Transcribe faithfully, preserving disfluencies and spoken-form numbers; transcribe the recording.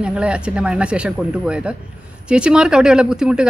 ഞങ്ങളെ അച്ഛന്റെ മരണശേഷം കൊണ്ടുപോയത്. ചേച്ചിമാർക്ക് അവിടെയുള്ള ബുദ്ധിമുട്ട്.